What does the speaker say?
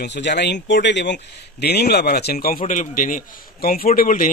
So যারা imported এবং denim লাভার আছেন, কমফোর্টেবল।